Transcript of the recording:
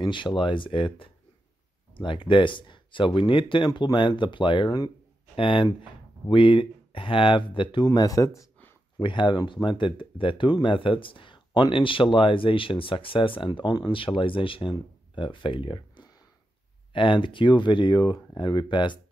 Initialize it like this. So we need to implement the player, and we have the two methods. We have implemented the two methods, on initialization success and on initialization failure, and QVideo, and we passed.